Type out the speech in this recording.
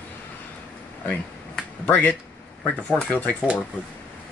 I mean, break it, break the force field, take 4, but.